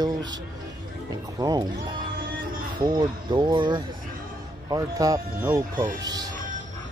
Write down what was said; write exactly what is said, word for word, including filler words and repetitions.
And chrome. Four door hardtop, no posts.